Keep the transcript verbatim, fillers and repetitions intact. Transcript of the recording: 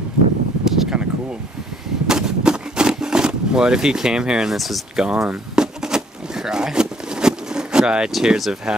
It's just kind of cool. What if you came here and this was gone? I'd cry. Cry tears of happiness.